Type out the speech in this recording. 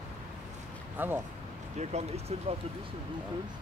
Hammer. Hier komm, ich zünd mal für dich und du filmst.